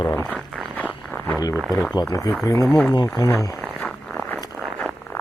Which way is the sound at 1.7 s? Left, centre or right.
Left.